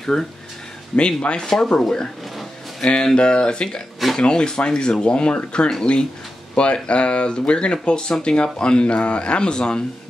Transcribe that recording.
Made by Farberware. And I think we can only find these at Walmart currently, but we're going to post something up on Amazon.